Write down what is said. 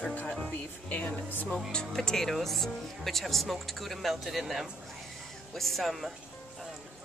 Or cut beef and smoked potatoes, which have smoked Gouda melted in them, with some.